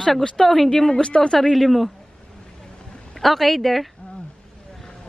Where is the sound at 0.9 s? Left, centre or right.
Left.